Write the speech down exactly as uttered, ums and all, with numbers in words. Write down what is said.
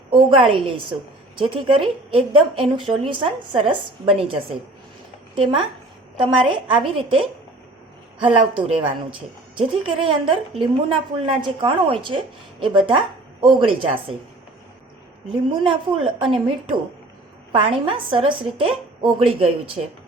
ઓગાળી લઈશું, જેથી કરી એકદમ એનું સોલ્યુશન સરસ બની જશે. તેમાં તમારે આવી રીતે હલાવતું રહેવાનું છે, જેથી કરી અંદર લીંબુના ફૂલના જે કણ હોય છે એ બધા ઓગળી જશે. લીંબુના ફૂલ અને મીઠું પાણીમાં સરસ રીતે ઓગળી ગયું છે.